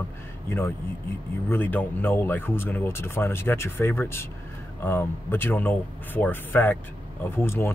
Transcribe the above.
You know, you really don't know like who's going to go to the finals. You got your favorites, but you don't know for a fact of who's going.